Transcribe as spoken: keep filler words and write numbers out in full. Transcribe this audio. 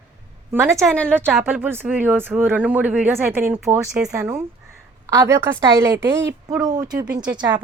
మన ఛానల్లో చేపల పులుసు వీడియోస్ రెండు మూడు వీడియోస్ అయితే నేను పోస్ట్ చేశాను. అవి ఒక స్టైల్ అయితే, ఇప్పుడు చూపించే చేప.